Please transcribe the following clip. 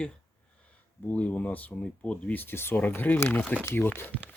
Були у нас вони по 240 гривень. Отакі от.